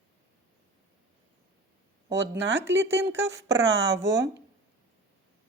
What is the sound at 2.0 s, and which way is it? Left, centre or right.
Speech, right.